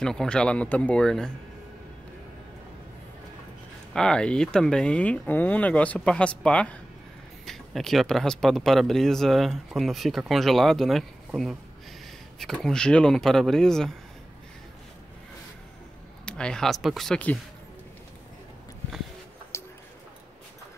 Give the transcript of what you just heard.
Que não congela no tambor, né? Ah, e também um negócio para raspar. Aqui, ó, para raspar do para-brisa quando fica congelado, né? Quando fica com gelo no para-brisa. Aí raspa com isso aqui.